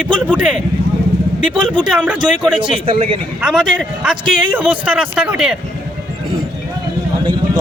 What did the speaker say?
বিপুল ভোটে আমরা জয় করেছি। আমাদের আজকে এই অবস্থা রাস্তাঘাটের।